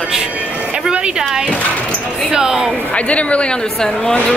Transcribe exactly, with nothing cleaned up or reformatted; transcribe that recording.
Everybody dies. So I didn't really understand much.